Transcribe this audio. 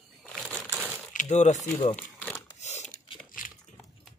दो रस्सी दो।